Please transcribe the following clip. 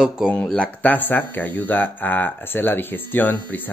Con lactasa, que ayuda a hacer la digestión.